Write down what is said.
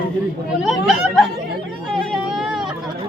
உங்களை காப்பாத்தி விடுங்க ஐயா.